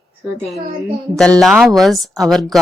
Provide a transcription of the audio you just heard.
So then, the law was our